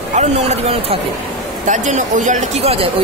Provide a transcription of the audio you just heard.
আরও নোংরা জীবাণু থাকে। তার জন্য ওই জলটা কী করা যায়? ওই